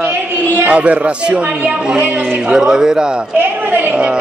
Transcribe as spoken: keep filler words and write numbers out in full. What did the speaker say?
Aberración y verdadera